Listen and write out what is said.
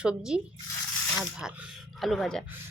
সবজি আর ভাত, আলু ভাজা।